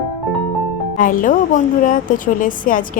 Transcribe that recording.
Hello বন্ধুরা, তো চলে এসেছি আজকে।